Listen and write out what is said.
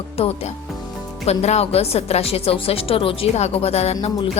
भक्त होत्या. 15 ऑगस्ट 1764 रोजी राघोबादादांना मुलगा.